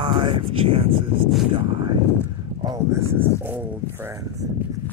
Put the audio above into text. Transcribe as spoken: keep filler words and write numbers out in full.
Five chances to die. Oh, this is old, friends.